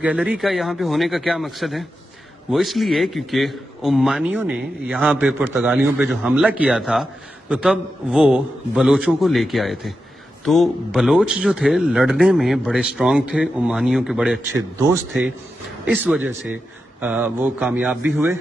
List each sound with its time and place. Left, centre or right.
0.0 s speech: centre